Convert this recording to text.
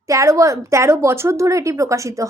13 বছর ধরে এটি প্রকাশিত।